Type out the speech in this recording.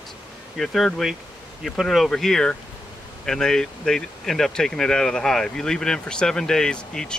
Your third week, you put it over here, and they end up taking it out of the hive. You leave it in for 7 days each.